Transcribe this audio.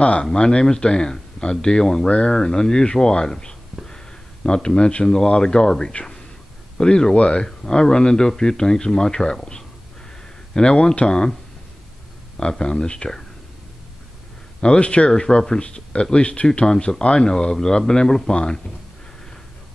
Hi, my name is Dan. I deal in rare and unusual items, not to mention a lot of garbage. But either way, I run into a few things in my travels. And at one time, I found this chair. Now this chair is referenced at least two times that I know of that I've been able to find.